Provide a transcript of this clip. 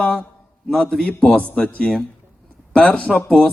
На дві постаті. Перша постать.